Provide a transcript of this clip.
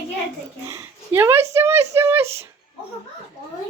Teker teker. Yavaş yavaş yavaş.